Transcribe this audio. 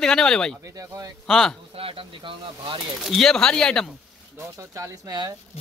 दिखाने वाले भाई? अभी देखो एक दूसरा आइटम दिखाऊंगा, भारी आइटम। ये भारी आइटम 240 में है।